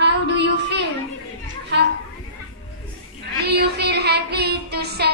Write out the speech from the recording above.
How do you feel? How do you feel happy to